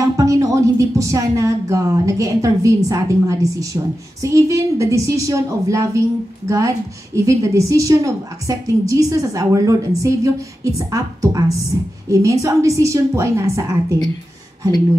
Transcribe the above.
Ang Panginoon, hindi po siya nag-intervene sa ating mga decision. So even the decision of loving God, even the decision of accepting Jesus as our Lord and Savior, it's up to us. Amen? So ang decision po ay nasa atin. Hallelujah.